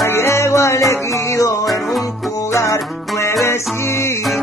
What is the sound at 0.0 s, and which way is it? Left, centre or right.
Music, left.